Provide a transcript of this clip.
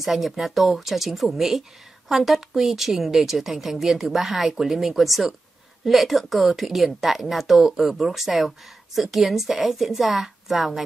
Gia nhập NATO cho chính phủ Mỹ, hoàn tất quy trình để trở thành thành viên thứ 32 của Liên minh quân sự. Lễ thượng cờ Thụy Điển tại NATO ở Brussels dự kiến sẽ diễn ra vào ngày.